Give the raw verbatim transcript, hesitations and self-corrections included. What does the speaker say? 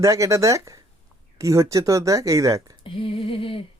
দেখ, এটা দেখ কি হচ্ছে তোর, দেখ, এই দেখ।